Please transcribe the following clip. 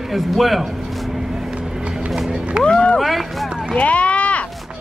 As well. Woo! Am I right? Yeah.